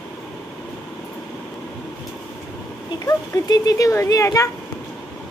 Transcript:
देखो कुत्ते दीदी बोल रही है ना।